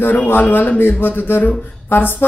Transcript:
వాళ్ళ వల్ల మీరు బతుకుతారు. పరస్పరం.